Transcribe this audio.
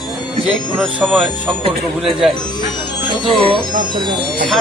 যে কোনো সময় সম্পর্ক ভুলে যায়, শুধু।